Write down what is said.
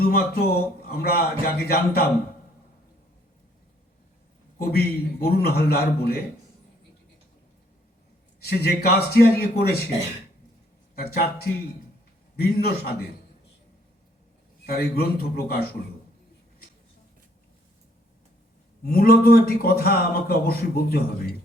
শুধুমাত্র আমরা যাকে জানতাম কবি বরুণ হালদার বলে, সে যে কাজটি আজকে করেছে তার চারটি ভিন্ন স্বাদের তার এই গ্রন্থ প্রকাশ হলো। মূলত একটি কথা আমাকে অবশ্যই বলতে হবে।